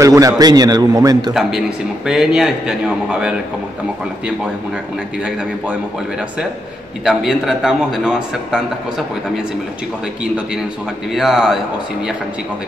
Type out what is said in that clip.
¿Alguna peña en algún momento? También hicimos peña, este año vamos a ver cómo estamos con los tiempos, es una actividad que también podemos volver a hacer. Y también tratamos de no hacer tantas cosas porque también siempre los chicos de quinto tienen sus actividades, o si viajan chicos de